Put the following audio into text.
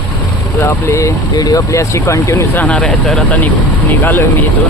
तर आपली व्हिडिओ आपली अशी कंटिन्यूच राहणार आहे. तर आता निघालो मी इथून.